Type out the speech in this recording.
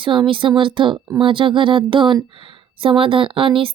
स्वामी समर्थ. माझ्या घरात धन, समाधान आणि.